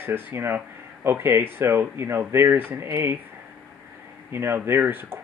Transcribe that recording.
You know, okay, so, you know, there's an eighth, you know, there's a